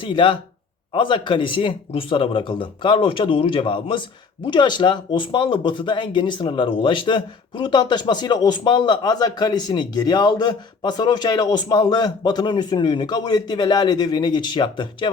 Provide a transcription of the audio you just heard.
Azak Kalesi Ruslara bırakıldı. Karlofça doğru cevabımız. Bucaş'la Osmanlı batıda en geniş sınırlara ulaştı. Prut Antlaşması ile Osmanlı Azak Kalesi'ni geri aldı. Pasarofça ile Osmanlı batının üstünlüğünü kabul etti ve Lale Devri'ne geçiş yaptı. Cevap